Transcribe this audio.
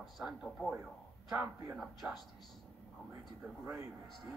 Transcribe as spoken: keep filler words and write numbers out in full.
Santo Pollo, champion of justice, committed the gravest.